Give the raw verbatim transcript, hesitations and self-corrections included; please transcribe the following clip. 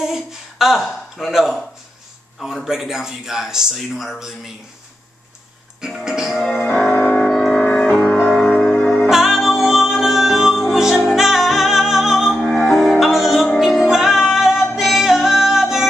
Ah, I don't know. I want to break it down for you guys so you know what I really mean. I don't wanna lose you now. I'm looking right at the other.